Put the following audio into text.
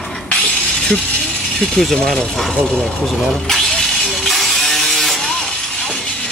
Two Cusimanos with holding a Cusimano.